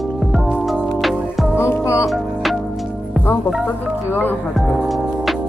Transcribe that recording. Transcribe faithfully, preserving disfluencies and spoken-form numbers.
本当なんか二つ違うの入ってる。